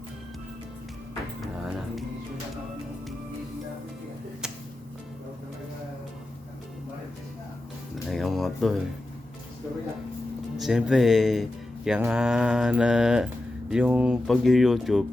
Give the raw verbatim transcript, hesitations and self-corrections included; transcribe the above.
Wala na. Talaga mga to eh. Siyempre, kaya nga na yung pag-YouTube.